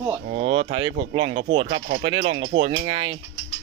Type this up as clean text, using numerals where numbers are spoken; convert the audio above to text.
โอ้ไถพวกร่องข้าวโพดครับ เข้าไปในร่องข้าวโพดง่ายๆ